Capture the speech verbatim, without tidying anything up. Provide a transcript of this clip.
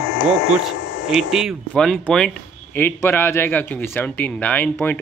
वो कुछ इक्यासी पॉइंट आठ पर आ जाएगा, क्योंकि उन्यासी पॉइंट।